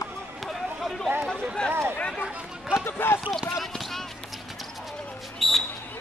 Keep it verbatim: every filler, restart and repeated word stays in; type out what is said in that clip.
Cut it off. Cut the pass. Cut the pass off, Alex.